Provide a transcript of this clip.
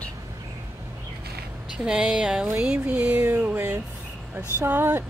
Today I leave you with a shot.